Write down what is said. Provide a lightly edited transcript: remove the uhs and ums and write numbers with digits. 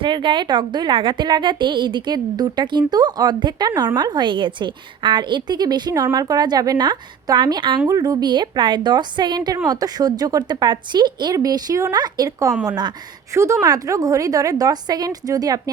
গায়ে টক দই লাগাতে লাগাতে এদিকে দুধটা কিন্তু অর্ধেকটা নর্মাল হয়ে গেছে, আর এর থেকে বেশি নর্মাল করা যাবে না। তো আমি আঙ্গুল ডুবিয়ে প্রায় 10 সেকেন্ডের মতো সহ্য করতে পারছি, এর বেশিও না এর কমও না। শুধুমাত্র ঘড়ি ধরে 10 সেকেন্ড যদি আপনি